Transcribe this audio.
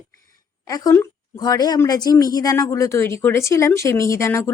এখন ঘরে আমরা যে মিহিদানাগুলো তৈরি করেছিলাম সেই মিহিদানাগুলো।